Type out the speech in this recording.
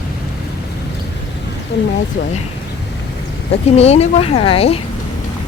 ต้นไม้สวย แต่ทีนี้นึกว่าหาย